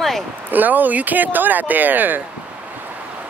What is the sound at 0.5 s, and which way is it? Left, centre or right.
Speech, right.